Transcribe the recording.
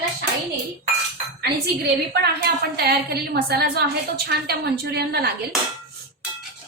Shine येईल आणि जी gravy पण आहे आपण तयार केलेली, मसाला जो आहे तो छान त्या मंचुरियनला लागेल.